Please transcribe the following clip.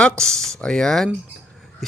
Ayan.